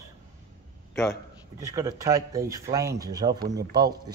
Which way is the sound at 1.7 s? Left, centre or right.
Centre.